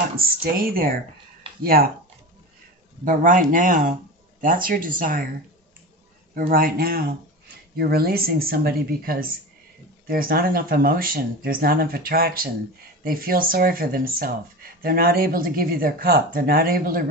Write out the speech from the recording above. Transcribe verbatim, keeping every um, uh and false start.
And stay there. Yeah. But right now, that's your desire. But right now, you're releasing somebody because there's not enough emotion. There's not enough attraction. They feel sorry for themselves. They're not able to give you their cup. They're not able to